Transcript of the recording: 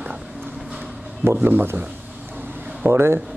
था, बहुत लंबा चौड़ा। और।